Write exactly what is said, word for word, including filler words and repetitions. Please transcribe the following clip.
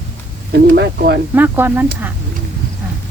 อันนี้มาก่อน มาก่อนวันพระ ค่ะ